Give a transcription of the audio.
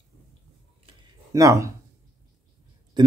Now, the